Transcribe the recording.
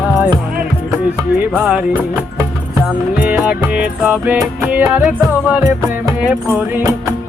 অনেক বেশি ভারী। জানলে আগে তবে কি আর তোমার প্রেমে পড়ি।